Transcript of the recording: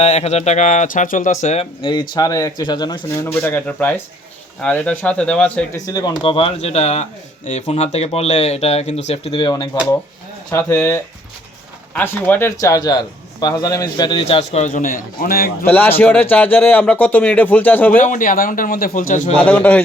1000 টাকা ছাড় চলতেছে, এই ছাড়ে 31,999 টাকা এটার প্রাইস। আর এটার সাথে দেওয়া আছে একটি সিলিকন কভার, যেটা এই ফোন হাত থেকে পড়লে এটা কিন্তু সেফটি দেবে অনেক ভালো। সাথে 80 ওয়াটের charger, 5000 mAh battery charge করার জন্য অনেক। তাহলে 80 ওয়াটের চার্জারে আমরা কত মিনিটে ফুল চার্জ হবে? মোটামুটি আধা ঘন্টার মধ্যে ফুল চার্জ হয়ে আধা ঘন্টা হয়ে।